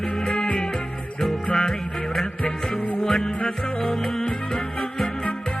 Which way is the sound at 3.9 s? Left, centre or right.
Centre.